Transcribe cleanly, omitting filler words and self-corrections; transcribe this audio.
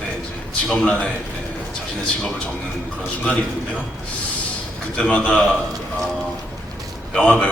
이제 직업란에 자신의 직업을 적는 그런 순간이 있는데요. 그때마다 영화 배우.